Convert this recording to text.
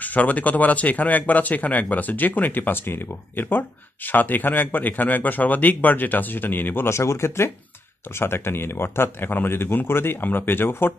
সর্বাধিক কতবার আছে? এখানেও একবার আছে, এখানেও একবার আছে, যে কোনো একটি 5 নিয়ে নিব। এরপর 7 এখানেও একবার, এখানেও একবার, সর্বাধিক বার যেটা আছে সেটা নিয়ে নিব লসাগুর ক্ষেত্রে, তাহলে 7 একটা নিয়ে নেব। অর্থাৎ এখন আমরা যদি গুণ করে দিই আমরা পেয়ে যাবো।